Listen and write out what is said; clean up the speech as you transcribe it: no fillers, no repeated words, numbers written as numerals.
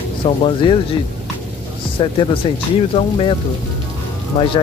São banzeiros de 70 centímetros a 1 metro, mas já